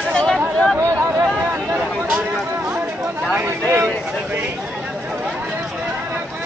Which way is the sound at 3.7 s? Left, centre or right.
Right.